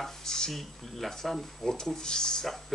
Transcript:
Si la femme retrouve sa